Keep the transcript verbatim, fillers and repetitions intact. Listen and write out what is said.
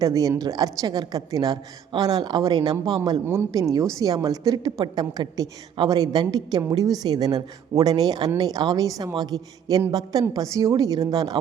என்று அர்ச்சகர் கத்தினார். ஆனால் அவரை நம்பாமல் முன்பின் யோசியாமல் திருட்டு பட்டம் கட்டி அவரை தண்டிக்க முடிவு செய்தனர். உடனே அன்னை ஆவேசமாகி, என் பக்தன் பசியோடு இருந்தான்.